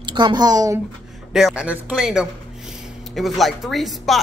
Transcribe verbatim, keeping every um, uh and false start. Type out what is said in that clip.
Come home there and just cleaned them. It was like three spots.